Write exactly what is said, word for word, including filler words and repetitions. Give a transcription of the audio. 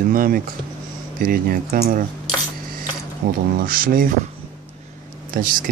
Динамик, передняя камера. Вот он наш шлейф. Тачскрин.